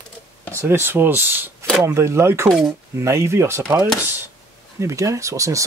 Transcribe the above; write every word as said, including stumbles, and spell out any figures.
So this was from the local Navy, I suppose. Here we go. That's what's inside.